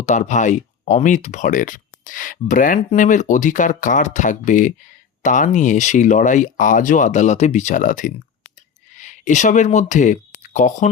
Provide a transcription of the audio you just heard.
তার ভাই অমিত ভড়ের। ব্র্যান্ড নেমের অধিকার কার থাকবে তা নিয়ে সেই লড়াই আজও আদালতে বিচারাধীন। এসবের মধ্যে কখন